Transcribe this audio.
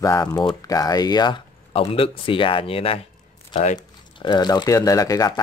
Và một cái ống đựng xì gà như thế này. Đấy. Đầu tiên đấy là cái gạt.